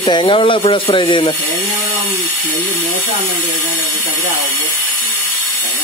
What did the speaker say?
തേങ്ങ വെള്ളം എപ്പോഴാണ് സ്പ്രേ ചെയ്യുന്നത്? തേങ്ങ വെള്ളം നെല്ല് മോശമാണെന്ന് കഴിഞ്ഞാൽ അത് കതിരാകുമ്പോൾ.